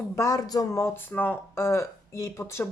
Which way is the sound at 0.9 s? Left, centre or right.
Left.